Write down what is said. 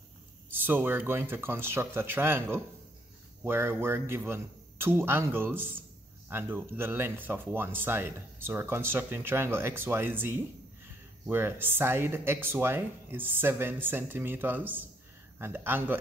So we're going to construct a triangle where we're given two angles and the length of one side. So we're constructing triangle XYZ, where side XY is 7 centimeters and angle